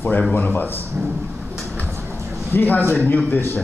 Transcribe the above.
For every one of us. He has a new vision.